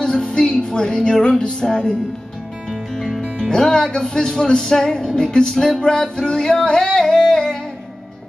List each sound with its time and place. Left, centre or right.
0.0 s music: left
2.9 s speech: centre
5.3 s music: centre